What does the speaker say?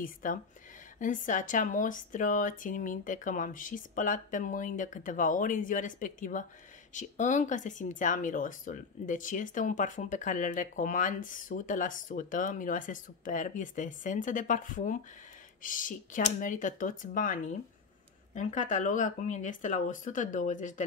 Există. Însă acea mostră, țin minte că m-am și spălat pe mâini de câteva ori în ziua respectivă și încă se simțea mirosul. Deci este un parfum pe care îl recomand 100%, miroase superb, este esență de parfum și chiar merită toți banii. În catalog acum el este la 120 de